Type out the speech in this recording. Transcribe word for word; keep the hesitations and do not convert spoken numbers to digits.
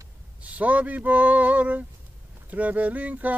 Sobibor, Treblinka.